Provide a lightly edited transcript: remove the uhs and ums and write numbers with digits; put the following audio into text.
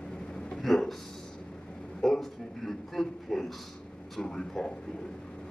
Yes, Earth will be a good place to repopulate.